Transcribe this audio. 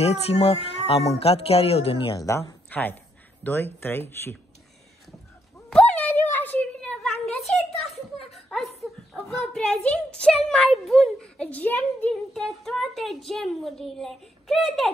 Credeți-mă, am mâncat chiar eu din el, da? Haide, 2, 3 și... Bună ziua și bine v-am găsit! O să vă prezint cel mai bun gem dintre toate gemurile. Credeți!